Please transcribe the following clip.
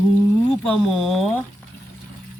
โหปลาหมอ